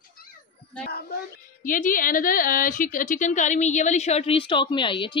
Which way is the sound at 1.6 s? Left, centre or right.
Left.